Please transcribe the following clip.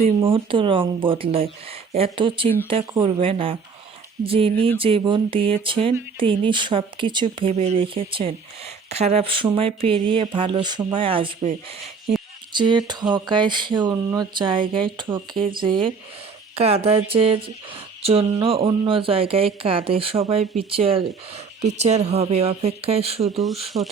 মুহূর্ত রং বদলায়। এত চিন্তা করবে না। যিনি জীবন দিয়েছেন তিনি সব কিছু ভেবে রেখেছেন। খারাপ সময় পেরিয়ে ভালো সময় আসবে। যে ঠকায় সে অন্য জায়গায় ঠকে, যে কাঁদায় যে জন্য অন্য জায়গায় কাঁদে। সবাই বিচার হবে, অপেক্ষায় শুধু।